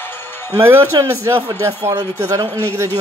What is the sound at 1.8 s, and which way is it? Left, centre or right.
Speech, right.